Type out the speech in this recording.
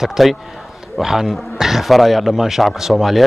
Tagtay. Waxaan farayaa dhammaan shacabka Soomaaliyeed.